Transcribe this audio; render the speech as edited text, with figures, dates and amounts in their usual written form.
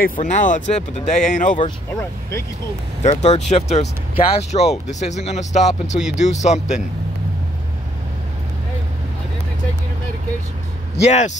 For now, that's it, but the day ain't over. All right, thank you, cool. They're third shifters. Castro, this isn't going to stop until you do something. Hey, have you been taking your medications? Yes.